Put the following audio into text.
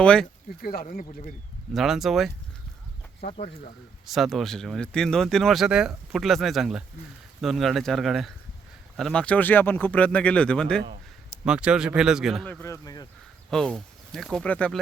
वय? इतके झाडं नाही फुटले कधी. झाडांचं वय? 7 वर्ष झाड. 7 वर्षाचे, म्हणजे 2-3 वर्षात हे फुटलाच नाही चांगला. दोन गाड्या, चार गाड्या. आणि मागच्या वर्षी आपण खूप प्रयत्न केले होते, पण ते मागच्या वर्षी फेलच गेला. प्रयत्न केला. हो, हे कोपऱ्यात आपल्या.